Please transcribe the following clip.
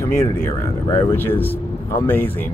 Community around it, right? Which is amazing.